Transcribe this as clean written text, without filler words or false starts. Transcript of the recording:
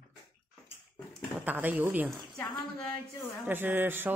我打的油饼，加上那个鸡肉。这是烧。